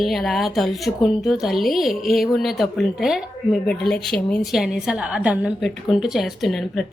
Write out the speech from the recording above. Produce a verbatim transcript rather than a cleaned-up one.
అలా తలుచుకుంటూ, తల్లి ఏమున్నా తప్పులుంటే మీ బిడ్డలే క్షమించి అనేసి అలా దండం పెట్టుకుంటూ చేస్తున్నాను. ప్రతి.